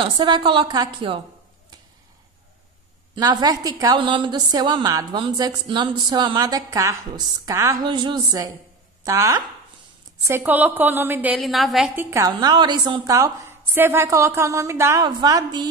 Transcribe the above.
Você vai colocar aqui, ó, na vertical o nome do seu amado. Vamos dizer que o nome do seu amado é Carlos, Carlos José, tá? Você colocou o nome dele na vertical. Na horizontal, você vai colocar o nome da Vadir.